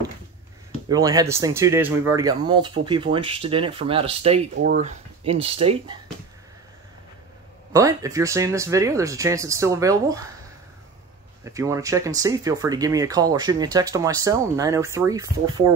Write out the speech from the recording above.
We've only had this thing 2 days and we've already got multiple people interested in it from out of state or in state. But if you're seeing this video, there's a chance it's still available. If you want to check and see, feel free to give me a call or shoot me a text on my cell, 903-441.